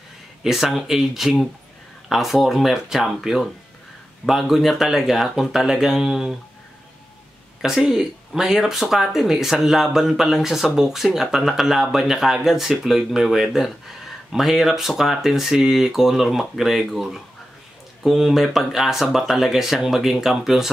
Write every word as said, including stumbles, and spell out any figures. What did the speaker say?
Isang aging uh, former champion. Bago niya talaga, kung talagang, kasi mahirap sukatin eh. Isang laban pa lang siya sa boxing at ang nakalaban niya kagad si Floyd Mayweather. Mahirap sukatin si Conor McGregor kung may pag-asa ba talaga siyang maging kampiyon sa